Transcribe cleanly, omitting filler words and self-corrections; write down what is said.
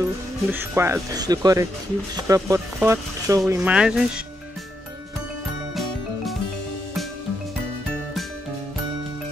Dos quadros decorativos para pôr fotos ou imagens.